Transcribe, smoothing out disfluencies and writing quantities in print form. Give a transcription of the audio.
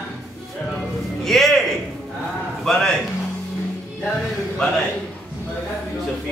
Yeah. Bana. Bana.